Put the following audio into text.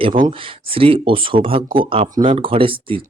এবং শ্রী ও সৌভাগ্য আপনার ঘরে।